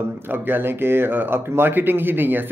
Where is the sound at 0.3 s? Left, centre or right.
Right.